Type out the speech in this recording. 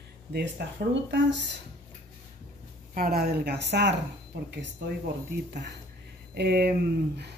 De estas frutas para adelgazar, porque estoy gordita.